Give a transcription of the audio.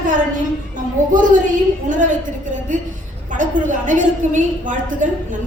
காரண்யம் நம் ஒவ்வொருவரையும் உணர வைத்திருக்கிறது. படக்குழு அனைவருக்குமே வாழ்த்துகள். நன்றி.